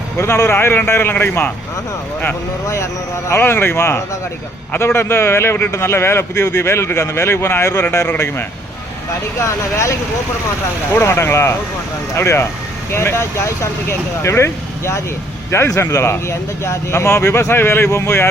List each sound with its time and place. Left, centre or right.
0.2 s speech: left
2.6 s speech: left
9.4 s speech: left
10.9 s speech: left